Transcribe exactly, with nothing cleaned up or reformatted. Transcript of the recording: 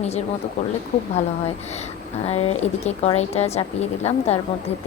নিজের মতো করলে খুব ভালো হয়। আর এদিকে কড়াইটা চাপিয়ে দিলাম, তার মধ্যে।